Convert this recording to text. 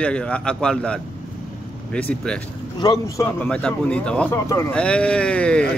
A qualidade. Vê se presta. Joga um sano. Mas tá bonita, ó. Ei!